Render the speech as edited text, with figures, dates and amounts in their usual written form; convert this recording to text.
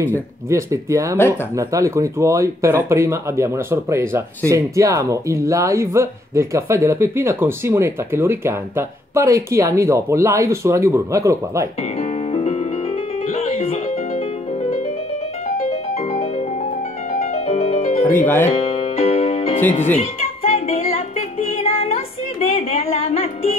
Quindi vi aspettiamo. Aspetta. Natale con i tuoi, però prima abbiamo una sorpresa. Sì. Sentiamo il live del Caffè della Peppina con Simonetta che lo ricanta parecchi anni dopo, live su Radio Bruno. Eccolo qua, vai. Live. Arriva, eh. Senti, senti. Il caffè della Peppina non si beve alla mattina.